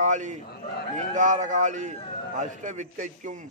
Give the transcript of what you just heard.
காளி நீங்கார காளி அஷ்ட வித்தைக்கும்.